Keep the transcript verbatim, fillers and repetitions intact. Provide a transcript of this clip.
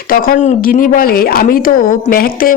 তখন গিনি বলে, আমি তো মেহেকতে।